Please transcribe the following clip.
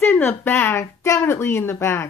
It's in the back. Definitely in the back.